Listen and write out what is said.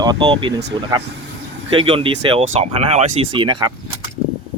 ออโต้ปี 10 นะครับ เครื่องยนต์ดีเซล 2,500 ซีซีนะครับ